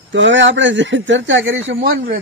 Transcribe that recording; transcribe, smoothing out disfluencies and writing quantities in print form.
તો હવે આપણે ચર્ચા કરીશું મૌન વ્રત.